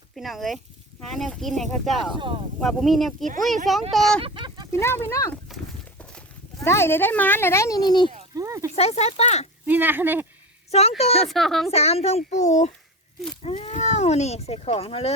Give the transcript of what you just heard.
พี่น้องเอ้ยหาแนวกินให้เขาเจ้า ว่าบ่มีแนวกินอุ้ยสองตัวพี่น้องพี่น้อง ได้เลยได้มานเลยได้นี่นี่นี่ ใส่ใส่ป้า นี่นะนี่ สองตัว สอง สามทงปู อ้าวนี่ใส่ของเขาเลย